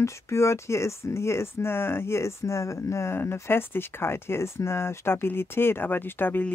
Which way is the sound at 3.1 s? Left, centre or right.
Left.